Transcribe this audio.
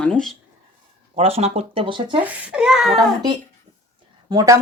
মানুষ পড়াশোনা করতে বসেছে মোটামুটি।